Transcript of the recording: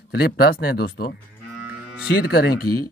चलिए प्रश्न है दोस्तों, सिद्ध करें कि।